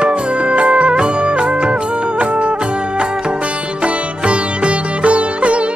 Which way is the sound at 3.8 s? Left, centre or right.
Right.